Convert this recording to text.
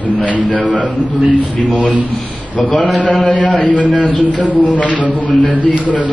إلا وأنتم مسلمون. وقال تعالى يا أيها الناس اتقوا ربكم الذي خلقكم.